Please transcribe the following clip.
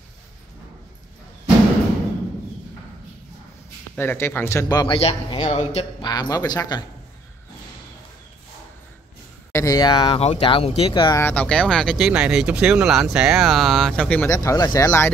Đây là cái phần sên bơm ấy da, mẹ ơi chết bà mớp cái sắt rồi. Thì hỗ trợ một chiếc tàu kéo ha. Cái chiếc này thì chút xíu nữa là anh sẽ sau khi mà test thử là sẽ like.